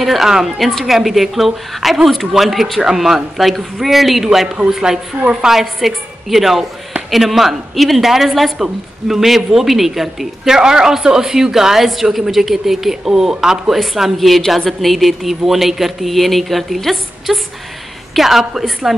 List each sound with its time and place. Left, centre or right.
0.0 s a woman's voice: centre
5.2 s a woman's voice: right
5.5 s a woman's voice: centre